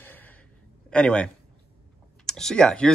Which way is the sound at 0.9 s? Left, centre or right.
Left.